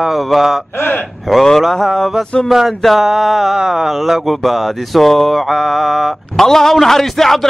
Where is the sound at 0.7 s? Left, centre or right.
Left.